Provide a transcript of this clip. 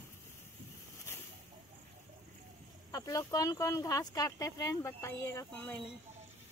आप लोग कौन कौन घास काटते हैं फ्रेंड, बताइएगा कमेंट में।